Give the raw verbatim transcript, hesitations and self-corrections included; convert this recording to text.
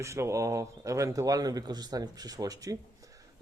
Myślą o ewentualnym wykorzystaniu w przyszłości.